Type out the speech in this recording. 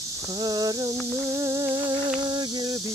파란 낙엽이.